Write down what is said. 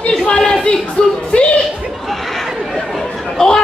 Ist, weil er sich gesund fühlt.